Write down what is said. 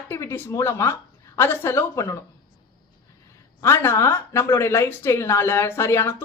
Activities மூலமா அதை செலவு பண்ணணும். ஆனா நம்மளுடைய லைஃப் ஸ்டைல்னால சரியான